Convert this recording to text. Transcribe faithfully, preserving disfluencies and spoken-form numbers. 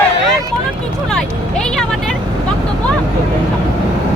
আর কোনো কিছু নয়। এই আমাদের বক্তব্য।